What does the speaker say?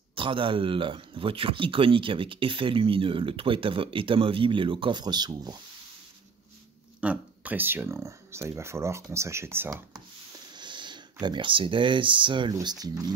Stradale, voiture iconique avec effet lumineux. Le toit est amovible et le coffre s'ouvre. Impressionnant. Ça, il va falloir qu'on s'achète ça. La Mercedes, l'Austin.